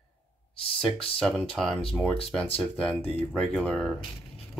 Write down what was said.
6-7 times more expensive than the regular.